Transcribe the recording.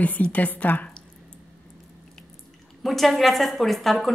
Está. Muchas gracias por estar con